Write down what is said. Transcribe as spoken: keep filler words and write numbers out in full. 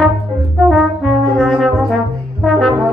(no speech)